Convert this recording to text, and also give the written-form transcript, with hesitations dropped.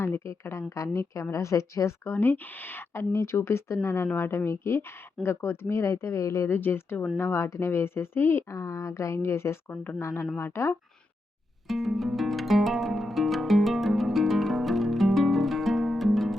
అందుకే ఇక్కడ ఇంకా అన్ని కెమెరా సెట్ చేసుకొని అన్నీ చూపిస్తున్నాను అనమాట మీకు. ఇంకా కొత్తిమీర అయితే వేయలేదు, జస్ట్ ఉన్న వాటినే వేసేసి గ్రైండ్ చేసేసుకుంటున్నాను అనమాట.